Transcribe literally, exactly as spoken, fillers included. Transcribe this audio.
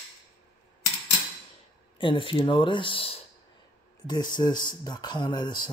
And if you notice, this is the Con Edison.